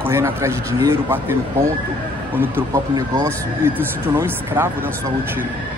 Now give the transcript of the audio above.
Correndo atrás de dinheiro, batendo ponto, ou no teu próprio negócio, e tu se tornou um escravo da sua rotina.